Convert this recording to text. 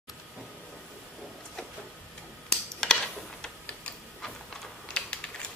(no speech)